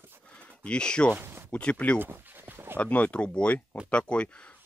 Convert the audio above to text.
Еще утеплю одной трубой, вот такой.